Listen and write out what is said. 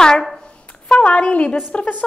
Falar. Falar em Libras. Professor,